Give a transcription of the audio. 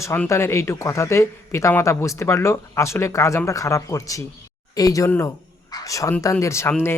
সন্তানের এইটুক কথাতে পিতামাতা বুঝতে পারলো আসলে কাজ আমরা খারাপ করছি। এই জন্য সন্তানদের সামনে।